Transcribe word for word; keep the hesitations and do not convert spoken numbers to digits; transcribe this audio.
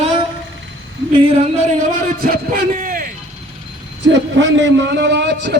మీరందరూ ఎవరు చెప్పండి, చెప్పండి మానవా.